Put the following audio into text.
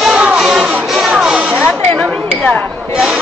Espérate, no me digas.